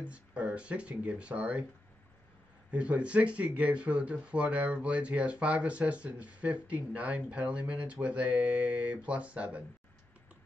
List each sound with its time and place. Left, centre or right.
0.0 s speech: centre
2.7 s speech: centre